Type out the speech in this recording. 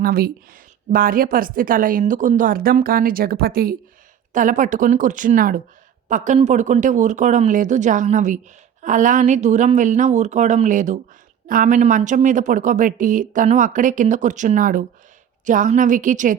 జాహ్నవి. భార్య పరిస్థితి అలా ఎందుకుందో అర్థం కాని జగపతి తల పట్టుకుని కూర్చున్నాడు. పక్కన పడుకుంటే ఊరుకోవడం లేదు జాహ్నవి. అలా అని దూరం వెళ్ళినా ఊరుకోవడం లేదు. ఆమెను మంచం మీద పడుకోబెట్టి తను అక్కడే కింద కూర్చున్నాడు. జాహ్నవికి.